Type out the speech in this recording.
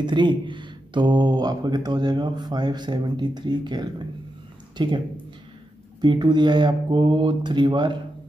3, तो आपका कितना हो जाएगा 573 केल्विन, ठीक है। P2 दिया है आपको 3 बार।